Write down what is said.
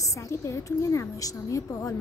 سریع بهتون یه نمایشنامه باحال.